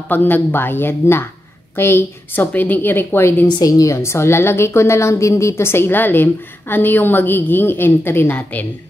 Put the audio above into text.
Pag nagbayad na. Okay? So, pwedeng i-require din sa inyo yon. So, lalagay ko na lang din dito sa ilalim ano yung magiging entry natin.